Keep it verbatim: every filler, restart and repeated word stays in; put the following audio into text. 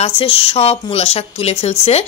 আছে সব মূলা শাক তুলে ফেলছে।